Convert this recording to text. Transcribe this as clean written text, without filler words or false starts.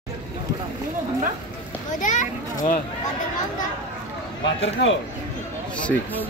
হ্যাঁ, ভাতের খাও। See.